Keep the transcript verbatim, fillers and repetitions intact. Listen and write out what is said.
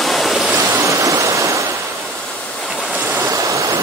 (no speech)